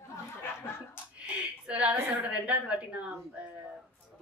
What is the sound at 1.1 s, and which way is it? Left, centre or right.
A woman's voice, centre.